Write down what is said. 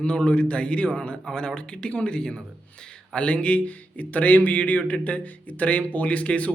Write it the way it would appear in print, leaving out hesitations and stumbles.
എന്നുള്ളൊരു ധൈര്യമാണ് അവൻ അവിടെ കിട്ടിക്കൊണ്ടിരിക്കുന്നത്. അല്ലെങ്കിൽ ഇത്രയും വീഡിയോ ഇട്ടിട്ട് ഇത്രയും പോലീസ് കേസ്.